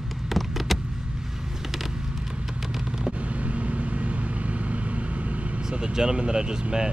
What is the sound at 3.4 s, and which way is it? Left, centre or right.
Vehicle, right.